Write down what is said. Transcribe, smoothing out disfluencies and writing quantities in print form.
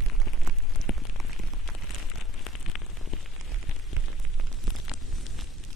(no speech)